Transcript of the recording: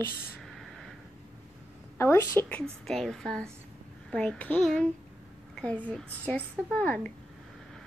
I wish it could stay with us, but it can, because it's just a bug.